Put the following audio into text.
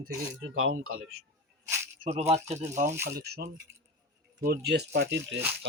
থেকে কিছু gown collection, ছোট বাচ্চাদের gown collection, gorgeous party dress.